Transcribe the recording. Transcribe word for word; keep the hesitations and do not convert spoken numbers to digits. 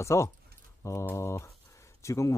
어, 지금.